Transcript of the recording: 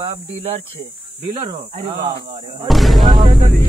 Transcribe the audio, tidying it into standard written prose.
बाप डीलर छे। डीलर हो? अरे बाप रे।